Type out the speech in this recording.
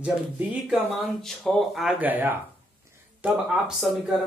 जब d का मान 6 आ गया तब आप समीकरण।